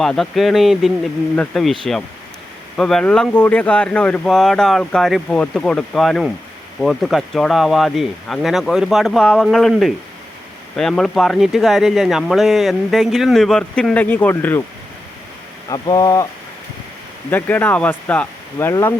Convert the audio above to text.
അതൊക്കെയാണ് ഇന്നത്തെ വിഷയം. ഇപ്പോൾ വെള്ളം കൂടിയ കാരണം ഒരുപാട് ആൾക്കാർ പോത്ത് കൊടുക്കാനും പോത്ത് കച്ചവടമാവാതെ അങ്ങനെ ഒരുപാട് പാവങ്ങളുണ്ട്. ഇപ്പോൾ നമ്മൾ പറഞ്ഞിട്ട് കാര്യമില്ല, നമ്മൾ എന്തെങ്കിലും നിവർത്തി ഉണ്ടെങ്കിൽ കൊണ്ടുവരും. അപ്പോൾ ഇതൊക്കെയാണ് അവസ്ഥ. വെള്ളം.